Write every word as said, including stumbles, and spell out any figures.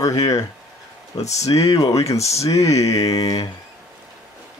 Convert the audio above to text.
Over here. Let's see what we can see.